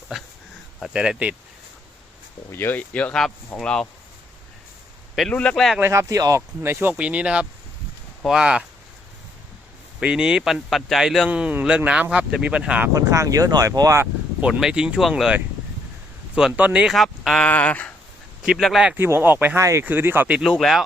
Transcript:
เขาจะได้ติด โอ้เยอะเยอะครับของเรา เป็นรุ่นแรก ๆ เลยครับที่ออกในช่วงปีนี้นะครับ เพราะว่า ปีนี้ปัจจัยเรื่องน้ำครับ จะมีปัญหาค่อนข้างเยอะหน่อยเพราะว่าฝนไม่ทิ้งช่วงเลย ส่วนต้นนี้ครับ คลิปแรก ๆ ที่ผมออกไปให้คือที่เขาติดลูกแล้ว